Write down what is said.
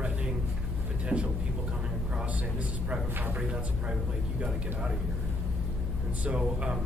Threatening potential people coming across saying, this is private property, that's a private lake, you gotta get out of here. And so,